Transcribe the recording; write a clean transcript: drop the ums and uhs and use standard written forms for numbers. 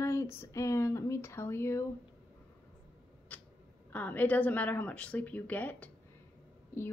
Nights, and let me tell you, it doesn't matter how much sleep you get, you